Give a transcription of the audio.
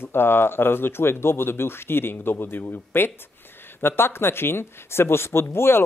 razločuje, kdo bo dobil 4 in kdo bo dobil 5. Na tak način se bo spodbujalo.